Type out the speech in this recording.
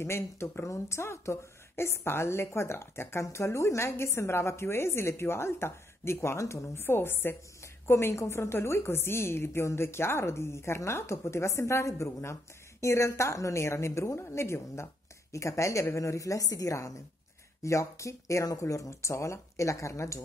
Mento pronunciato e spalle quadrate. Accanto a lui Maggie sembrava più esile, più alta di quanto non fosse. Come in confronto a lui, così il biondo e chiaro di Carnato poteva sembrare bruna. In realtà non era né bruna né bionda. I capelli avevano riflessi di rame. Gli occhi erano color nocciola e la carnagione.